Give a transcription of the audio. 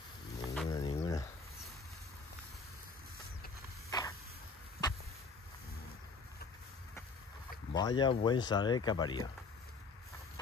Ninguna, ninguna. Vaya buen saler que parió.